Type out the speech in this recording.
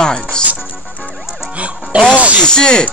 Lives. Oh shit!